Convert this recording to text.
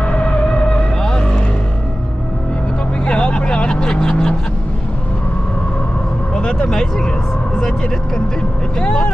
Ja, Jy moet hom 'n bietjie help met die handbrake. Maar wat amazing is, is dat jy dit kan doen. Met 'n